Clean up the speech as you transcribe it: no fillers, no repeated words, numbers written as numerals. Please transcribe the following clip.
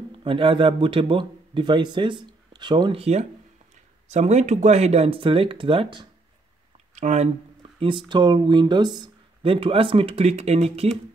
and other bootable devices shown here. So I'm going to go ahead and select that and install Windows. Then to ask me to click any key.